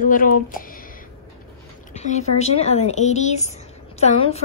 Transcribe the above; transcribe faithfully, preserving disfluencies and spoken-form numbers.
Little my version of an eighties phone.